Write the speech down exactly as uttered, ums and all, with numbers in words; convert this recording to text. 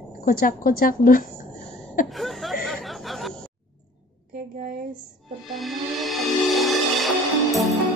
Kocak-kocak dulu. Oke guys, pertama panaskan.